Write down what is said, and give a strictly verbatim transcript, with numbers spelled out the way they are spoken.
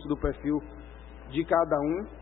Do perfil de cada um.